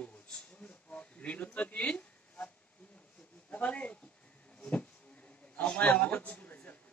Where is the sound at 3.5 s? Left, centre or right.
Left.